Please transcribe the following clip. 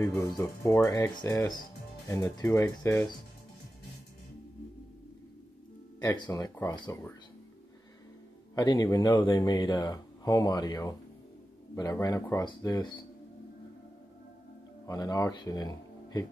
It was the 4XS and the 2XS. Excellent crossovers. I didn't even know they made a home audio, but I ran across this on an auction and picked